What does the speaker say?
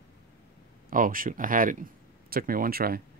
Oh shoot, I had it. Took me one try.